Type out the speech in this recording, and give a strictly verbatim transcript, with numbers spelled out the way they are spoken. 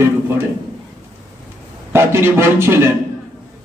উপরে। তা তিনি বলছিলেন।